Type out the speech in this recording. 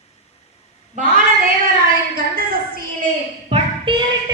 பாலதேவராயன் கந்த சஷ்டியிலே பட்டியலிட்டு.